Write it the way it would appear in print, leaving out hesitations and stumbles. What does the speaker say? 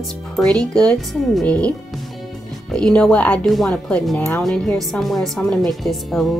It's pretty good to me. But you know what? I do want to put noun in here somewhere, so I'm going to make this a